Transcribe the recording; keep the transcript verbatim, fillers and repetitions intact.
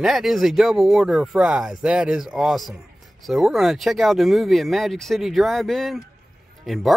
And that is a double order of fries. That is awesome. So we're gonna check out the movie at Magic City Drive-In in Bar.